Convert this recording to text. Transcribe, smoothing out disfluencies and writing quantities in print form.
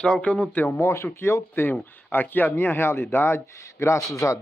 O que eu não tenho, mostro o que eu tenho. Aqui a minha realidade, graças a